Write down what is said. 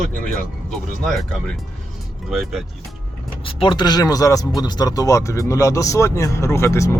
Ну, я добре знаю, Camry 2.5 їде. В спорт режиму зараз ми будемо стартувати від 0 до сотні. Рухатись ми